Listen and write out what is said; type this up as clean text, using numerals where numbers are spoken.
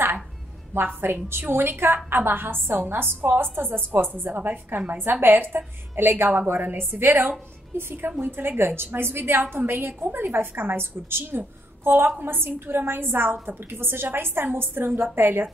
Uma frente única, abarração nas costas, as costas ela vai ficar mais aberta, é legal agora nesse verão e fica muito elegante. Mas o ideal também é, como ele vai ficar mais curtinho, coloca uma cintura mais alta, porque você já vai estar mostrando a pele.